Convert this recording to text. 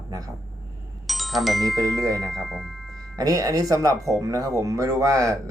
นะครับ ทำแบบนี้ไปเรื่อยๆนะครับผม อันนี้สำหรับผมนะครับผมไม่รู้ว่า